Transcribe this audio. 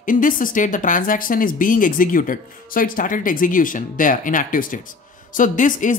In this state, the transaction is being executed. So it started execution there in active states. So this is